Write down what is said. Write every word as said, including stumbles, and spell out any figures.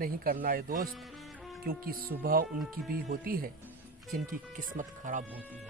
नहीं करना है दोस्त, क्योंकि सुबह उनकी भी होती है जिनकी किस्मत खराब होती है।